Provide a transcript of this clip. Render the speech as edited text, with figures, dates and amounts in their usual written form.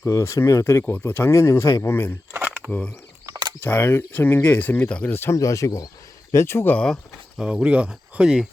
설명을 드렸고, 또 작년 영상에 보면 잘 설명되어 있습니다. 그래서 참조하시고, 배추가 우리가 흔히